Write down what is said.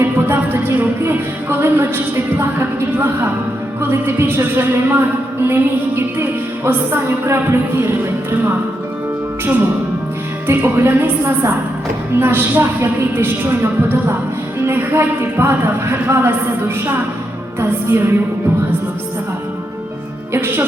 Подав тоді руки, коли вночі ти плакав і благав, коли ти більше вже не міг іти, останню краплю віри ледь тримав. Чому? Ти оглянись назад, на шлях, який ти щойно подолав. Нехай ти падав, рвалася душа, та з вірою у Бога знов вставав. Якщо